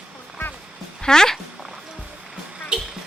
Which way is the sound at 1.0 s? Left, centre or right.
Left.